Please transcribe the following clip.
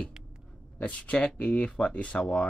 Let's check if what is our